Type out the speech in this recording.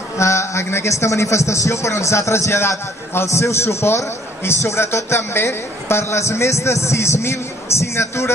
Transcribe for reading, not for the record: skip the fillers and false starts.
En aquesta manifestació, però ens ha traslladat el seu suport i sobretot també per les més de 6.000 signatures.